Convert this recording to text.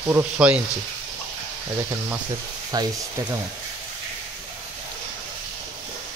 পুরো 6 ইঞ্চি। দেখেন মাছের সাইজটা কেমন।